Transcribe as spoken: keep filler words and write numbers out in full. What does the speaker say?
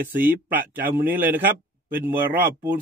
สีประจำวันนี้เลยนะครับเป็นมวยรอบปูน